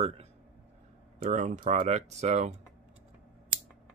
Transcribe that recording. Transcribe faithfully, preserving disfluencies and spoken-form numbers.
Their own product, so.